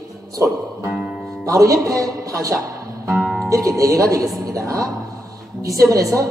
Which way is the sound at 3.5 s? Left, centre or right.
Right.